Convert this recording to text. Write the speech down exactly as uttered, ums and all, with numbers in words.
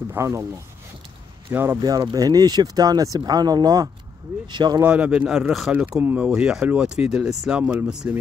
سبحان الله، يا رب يا رب. هني شفت أنا سبحان الله شغله أنا بنأرخها لكم وهي حلوة تفيد الإسلام والمسلمين.